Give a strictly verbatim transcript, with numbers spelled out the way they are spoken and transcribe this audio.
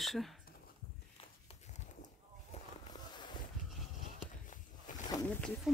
Телефон.